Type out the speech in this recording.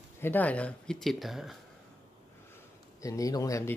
ใช้ได้นะพิจิตรนะฮะ อย่างนี้โรงแรม